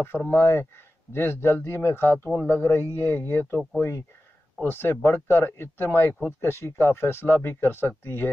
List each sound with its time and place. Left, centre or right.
0.0 s speech: left